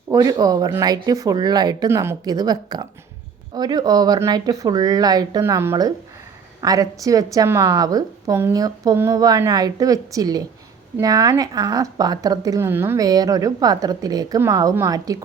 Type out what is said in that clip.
ഒരു ഓവർനൈറ്റ് ഫുള്ളായിട്ട് നമുക്കിത് വെക്കാം. ഒരു ഓവർനൈറ്റ് ഫുള്ളായിട്ട് നമ്മൾ അരച്ച് വെച്ച മാവ് പൊങ്ങുവാനായിട്ട് വെച്ചില്ലേ, ഞാൻ ആ പാത്രത്തിൽ നിന്നും വേറൊരു പാത്രത്തിലേക്ക് മാവ് മാറ്റി.